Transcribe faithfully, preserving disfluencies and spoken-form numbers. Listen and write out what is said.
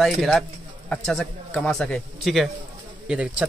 ताकि ग्राहक अच्छा से कमा सके। ठीक है। ये देखिए।